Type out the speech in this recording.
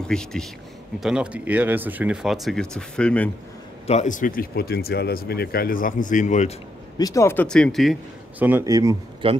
Richtig. Und dann auch die Ehre, so schöne Fahrzeuge zu filmen. Da ist wirklich Potenzial. Also wenn ihr geile Sachen sehen wollt, nicht nur auf der CMT, sondern eben ganz